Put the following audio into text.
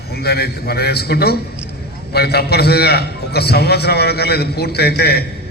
ఉందని మనం చేసుకుంటూ మరి తప్పనిసరిగా ఒక సంవత్సరం వరకు ఇది పూర్తి అయితే.